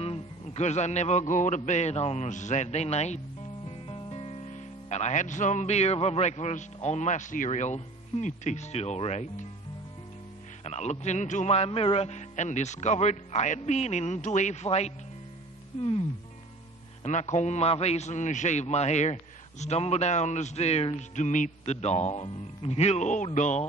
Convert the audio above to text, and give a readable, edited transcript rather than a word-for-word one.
'Cause I never go to bed on Saturday night. And I had some beer for breakfast on my cereal. It tasted all right. And I looked into my mirror and discovered I had been into a fight. And I combed my face and shaved my hair, stumbled down the stairs to meet the dawn. Hello, Dawn.